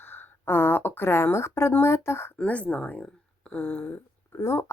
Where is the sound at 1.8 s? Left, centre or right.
Left.